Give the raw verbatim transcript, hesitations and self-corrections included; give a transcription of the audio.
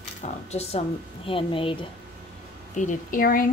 Um, just some handmade beaded earrings.